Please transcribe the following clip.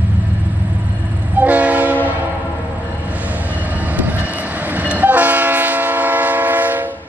(no speech)